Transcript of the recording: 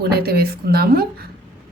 అయితే వేసుకుందాము.